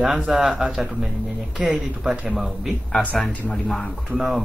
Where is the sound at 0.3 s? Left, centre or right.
Centre.